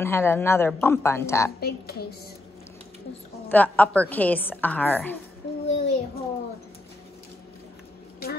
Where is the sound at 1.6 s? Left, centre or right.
Left.